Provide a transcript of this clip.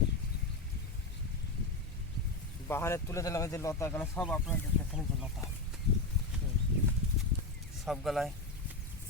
বাহারে তুলে দিলাম। এই যে লতা গেলা সব আপনারা দেখতেছেন, যে লতা সব গলায়।